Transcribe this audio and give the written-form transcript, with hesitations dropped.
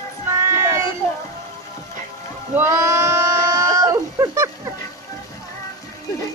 Smile! Wow!